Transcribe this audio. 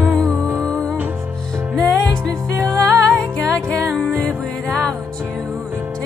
Makes me feel like I can't live without you. It